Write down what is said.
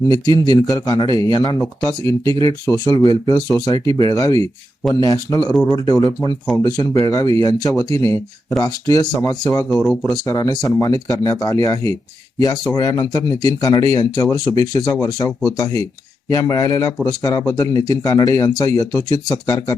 नितीन दिनकर कानडे यांना नुकताच integrate social welfare society Belagavi व national rural development foundation Belagavi यांच्या वतीने राष्ट्रीय समाजसेवा गौरव पुरस्काराने सन्मानित करण्यात आले आहे. या सोहळ्यानंतर नितीन कानडे यांच्यावर शुभेच्छेचा वर्षाव होत आहे. या मिळालेल्या पुरस्काराबद्दल नितीन कानडे यांचा यथोचित सत्कार.